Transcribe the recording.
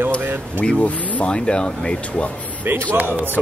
We will find out May 12th. May 12th.